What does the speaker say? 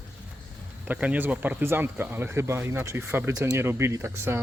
Taka niezła partyzantka, ale chyba inaczej w fabryce nie robili, tak.